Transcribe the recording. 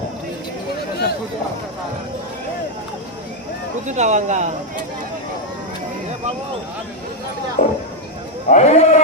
కూర్చుంటావా? ఐదవ.